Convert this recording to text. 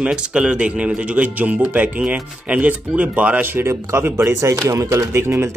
Max colour देखने मिलते हैं, जो guys jumbo packing है। एंड गाइस पूरे 12 शेड है, काफी बड़े साइज के हमें कलर देखने मिलते हैं।